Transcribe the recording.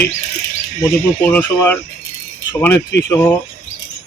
মধুপুর পৌরসভার সভানেত্রী সহ।